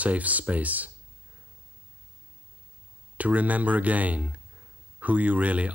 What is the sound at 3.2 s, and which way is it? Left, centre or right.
Speech, right.